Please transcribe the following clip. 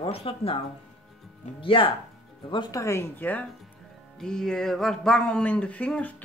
Was dat nou? Ja, er was er eentje. Die was bang om in de vingers te